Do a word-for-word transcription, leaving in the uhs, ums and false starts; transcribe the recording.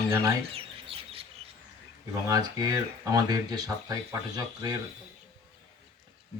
জানাই এবং আজকের আমাদের যে সাপ্তাহিক পাঠচক্রের।